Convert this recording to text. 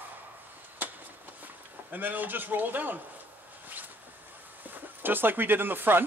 And then it'll just roll down, just like we did in the front.